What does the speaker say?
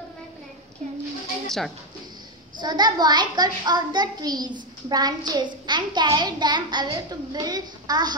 Start. So the boy cut off the trees' branches and carried them away to build a